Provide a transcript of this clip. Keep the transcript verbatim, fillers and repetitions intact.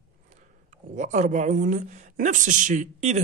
وأربعون. نفس الشيء. إذا.